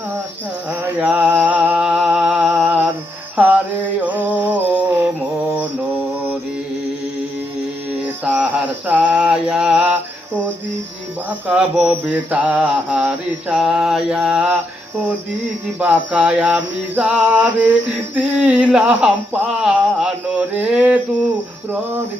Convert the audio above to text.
সায়ান হারে ও মনরে, তাহার ছায়া ওদিকে বাঁকা ববে, তাহার ছায়া ওদিকে বাঁকায়, আমি যারে দিলাম পান রে দূর।